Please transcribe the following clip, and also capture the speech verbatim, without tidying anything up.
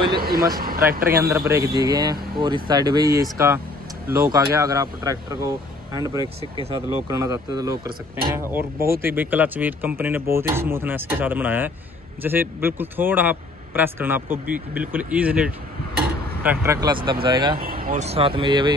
इमस tractor के अंदर break दिए गए हैं। और इस साइड भी ये इसका लॉक आ गया। अगर आप ट्रैक्टर को हैंड ब्रेक के साथ लॉक करना चाहते हो तो लॉक कर सकते हैं। और बहुत ही भाई क्लच भी कंपनी ने बहुत ही स्मूथनेस के साथ बनाया है। जैसे बिल्कुल थोड़ा प्रेस करना आपको बिल्कुल easily tractor clutch दब जाएगा। और साथ में ये भाई।